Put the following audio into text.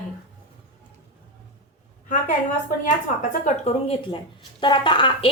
हा कॅनव्हास पण याच मापाचा कट करून घेतलाय. तर आता.